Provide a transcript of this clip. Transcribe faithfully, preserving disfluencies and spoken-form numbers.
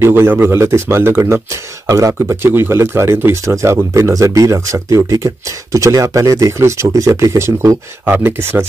को यहाँ पर गलत इस्तेमाल ना करना। अगर आपके बच्चे कुछ गलत कर रहे हैं तो इस तरह से आप उन पर नज़र भी रख सकते हो, ठीक है। तो चलिए आप पहले देख लो इस छोटी सी एप्लीकेशन को आपने किस तरह।